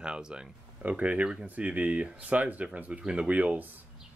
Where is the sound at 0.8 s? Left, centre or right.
Right.